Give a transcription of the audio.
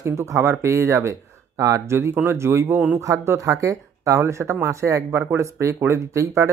কিন্তু খাবার পেয়ে যাবে। আর যদি কোনো জৈব অনুখাদ্য থাকে তাহলে সেটা মাসে একবার করে স্প্রে করে দিতেই পারে।